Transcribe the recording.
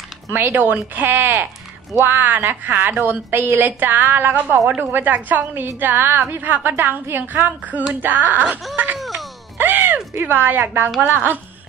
ไม่โดนแค่ว่านะคะ โดนตีเลยจ้า แล้วก็บอกว่าดูมาจากช่องนี้จ้า พี่พาก็ดังเพียงข้ามคืนจ้า พี่พาอยากดังวะล่ะ